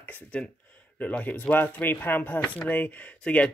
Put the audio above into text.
Because it didn't look like it was worth £3 personally. So yeah,